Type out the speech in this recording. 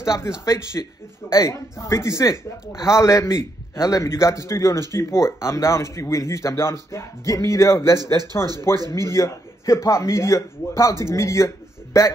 Stop this fake shit. Hey, 50 Cent, holla at me. Holla at me. You got the studio in the Streetport. I'm down the street. We in Houston. I'm down the street. Get me there. Let's turn sports media, hip hop media, politics media back.